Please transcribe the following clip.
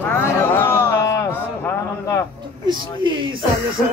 तो इसलिए ईसा।